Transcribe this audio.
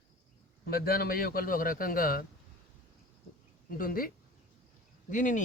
మధ్యాహ్నం అయ్యే కొలది ఒక రకంగా ఉంటుంది. దీనిని.